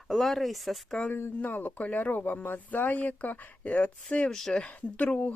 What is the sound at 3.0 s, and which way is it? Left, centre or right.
Speech, left.